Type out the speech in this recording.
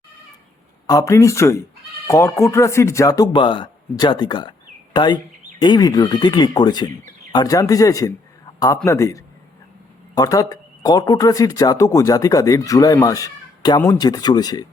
আপনি নিশ্চয়ই কর্কট রাশির জাতক বা জাতিকা, তাই এই ভিডিওটিতে ক্লিক করেছেন আর জানতে চাইছেন আপনাদের অর্থাৎ কর্কট রাশির জাতক ও জাতিকাদের জুলাই মাস কেমন যেতে চলেছে।